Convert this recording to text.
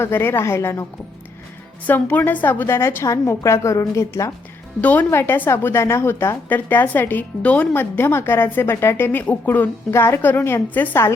वगैरे राहायला नको. संपूर्ण साबुदाणा छान मोकळा करून घेतला. 2 वाट्या साबुदाणा होता, तर त्यासाठी 2 मध्यम आकाराचे बटाटे मी उकडून गार करून यांचे साल.